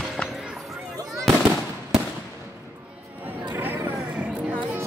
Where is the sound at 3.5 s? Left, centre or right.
Right.